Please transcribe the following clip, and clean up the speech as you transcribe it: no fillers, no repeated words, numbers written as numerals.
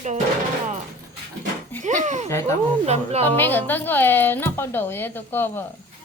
Koj me nkawd txoj nkauj noj qau daum tus ko.